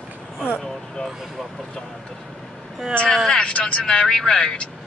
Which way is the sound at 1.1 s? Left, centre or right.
Centre.